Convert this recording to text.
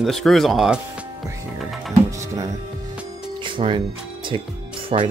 The screw is off here, and we're just gonna try and pry.